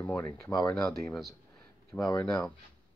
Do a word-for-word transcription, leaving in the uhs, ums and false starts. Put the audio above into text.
Morning. Come out right now, demons. Come out right now.